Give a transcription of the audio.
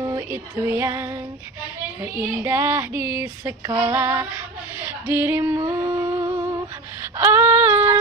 Itu yang terindah di sekolah dirimu. Oh.